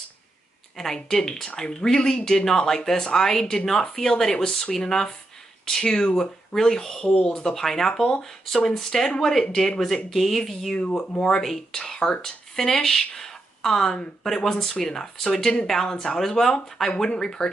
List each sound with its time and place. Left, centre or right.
0.7 s speech: centre
11.1 s speech: centre